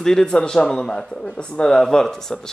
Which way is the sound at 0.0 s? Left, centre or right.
Centre.